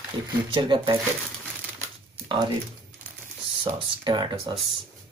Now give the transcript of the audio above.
एक मिक्सचर का पैकेट और एक sauce, tomato sauce.